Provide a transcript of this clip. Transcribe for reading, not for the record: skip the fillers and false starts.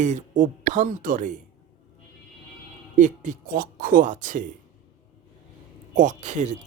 এর অভ্যন্তরে একটি কক্ষ আছে। কক্ষের।